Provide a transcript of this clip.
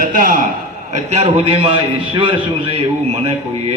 છતાં અત્યાર સુધીમાં ઈશ્વર શું છે એવું મને કોઈએ.